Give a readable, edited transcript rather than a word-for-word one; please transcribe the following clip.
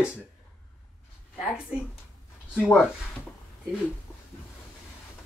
I can see. See what? TV.